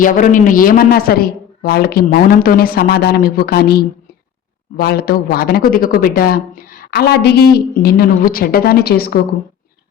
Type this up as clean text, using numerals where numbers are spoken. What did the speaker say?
ఎవరు నిన్ను ఏమన్నా సరే వాళ్ళకి మౌనంతోనే సమాధానం ఇవ్వు, కానీ వాళ్లతో వాదనకు దిగకు బిడ్డా. అలా దిగి నిన్ను నువ్వు చెడ్డదాన్ని చేసుకోకు.